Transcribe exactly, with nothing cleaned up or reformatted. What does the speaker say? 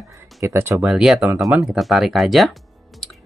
Kita coba lihat teman-teman, kita tarik aja.